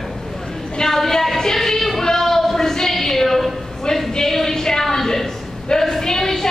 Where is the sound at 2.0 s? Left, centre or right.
Centre.